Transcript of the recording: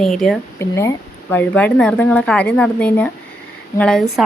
നേരുക. പിന്നെ വഴിപാട് നേർന്ന് നിങ്ങളെ കാര്യം നടന്നു കഴിഞ്ഞാൽ നിങ്ങളത്.